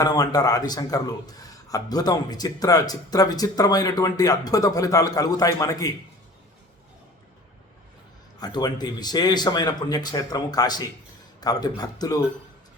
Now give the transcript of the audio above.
అంటారు ఆదిశంకర్లు. అద్భుతం, చిత్ర విచిత్రమైనటువంటి అద్భుత ఫలితాలు కలుగుతాయి మనకి. అటువంటి విశేషమైన పుణ్యక్షేత్రము కాశీ. కాబట్టి భక్తులు